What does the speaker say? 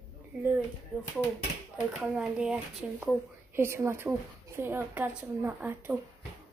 Louis, you're fool. Don't come round here acting cool. Hit my tool, think your guns are not at all.